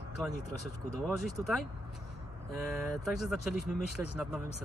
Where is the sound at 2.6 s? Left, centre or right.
Centre.